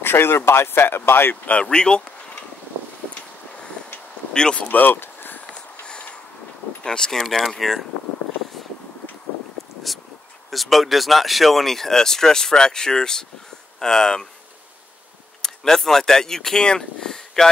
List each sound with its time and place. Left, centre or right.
0.0 s speech: left
1.3 s speech: left
1.6 s speech: left
4.3 s speech: centre
4.6 s speech: left
5.0 s a sound: left
5.5 s a sound: left
6.8 s speech: centre
7.2 s speech: centre
9.9 s a sound: centre
10.5 s speech: centre
15.4 s speech: centre
16.6 s speech: left